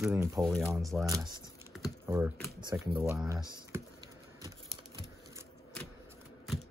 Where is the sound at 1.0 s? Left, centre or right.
Centre.